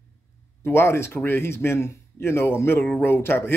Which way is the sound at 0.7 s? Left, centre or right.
Left.